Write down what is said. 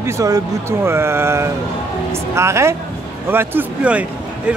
Appuie sur le bouton arrêt, on va tous pleurer. Et